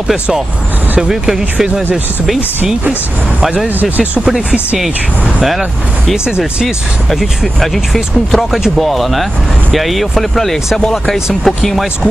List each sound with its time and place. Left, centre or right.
1.0 s speech: centre
3.3 s speech: centre
3.6 s speech: right
6.2 s speech: centre
7.1 s speech: centre